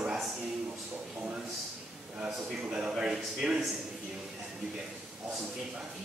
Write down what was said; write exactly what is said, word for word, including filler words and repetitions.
Raskin or Scott Thomas, uh, so people that are very experienced in the field, and you get awesome feedback.